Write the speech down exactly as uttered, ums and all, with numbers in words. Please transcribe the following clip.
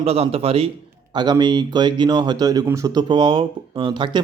আমরা জানতে পারি। আগামী কয়েকদিনও হয়তো এরকম শৈত্যপ্রবাহ থাকতে।